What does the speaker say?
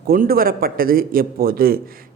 கொண்டு வரப்பட்டது எப்போது?